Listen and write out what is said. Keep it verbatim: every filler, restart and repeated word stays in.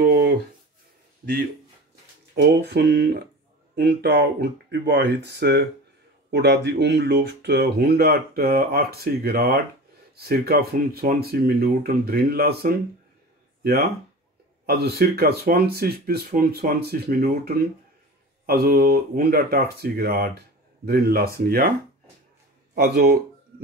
Die Ofen Unter- und Überhitze oder die Umluft hundertachtzig Grad, circa fünfundzwanzig Minuten drin lassen. Ja, also circa zwanzig bis fünfundzwanzig Minuten, also hundertachtzig Grad drin lassen, ja. Also.